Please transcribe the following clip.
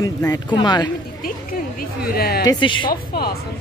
Nicht, guck mal. Die dicken, wie für Das ist Sofas.